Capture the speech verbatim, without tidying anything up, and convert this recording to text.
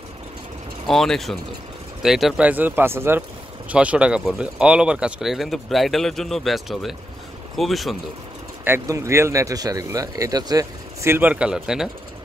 অনেক সুন্দর। তো এটার প্রাইস হবে পাঁচ হাজার ছয়শো টাকা পড়বে। অল ওভার কাজ করে, এটা কিন্তু ব্রাইডালের জন্য বেস্ট হবে, খুবই সুন্দর, একদম রিয়েল নেটের শাড়িগুলো। এটা হচ্ছে সিলভার কালার, তাই না?